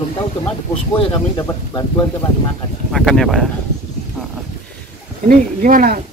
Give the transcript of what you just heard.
Belum tahu, cuma di posko ya kami dapat bantuan tiap hari makan. Makan ya Pak ya. Ini gimana?